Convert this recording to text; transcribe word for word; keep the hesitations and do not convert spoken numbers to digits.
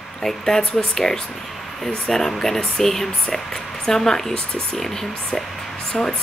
Like, that's what scares me, is that I'm gonna see him sick, 'cause I'm not used to seeing him sick. So it's